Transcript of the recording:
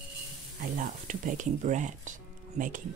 I love to baking bread, making.